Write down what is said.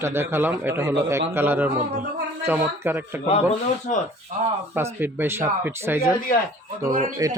দেখালাম, এটা হলো এক কালারের মধ্যে চমৎকার একটা কম্বল, 5 feet by 7 fit সাইজের। তো এটা।